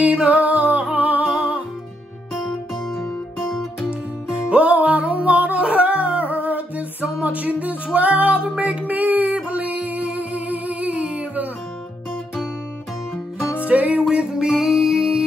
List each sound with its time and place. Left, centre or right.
0.0 s music: right
4.5 s music: right
13.7 s music: right; by 15.2 s centre